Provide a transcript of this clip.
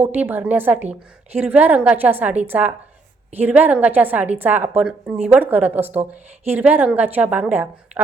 ओटी भरण्यासाठी हिरव्या रंगाच्या साडीचा आपण निवड करत असतो. हिरव्या रंगाच्या बांगड्या.